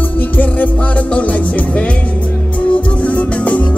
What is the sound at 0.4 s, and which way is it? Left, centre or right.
Music, left.